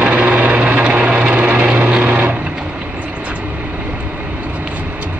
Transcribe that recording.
(no speech)